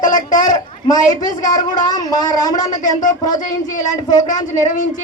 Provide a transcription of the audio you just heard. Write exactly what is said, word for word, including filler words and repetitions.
Collector మా IPS గారు కూడా మా రాముడన్నకు ఎంతో ప్రోత్సహించి ఇలాంటి ప్రోగ్రామ్స్ నిర్వహించి.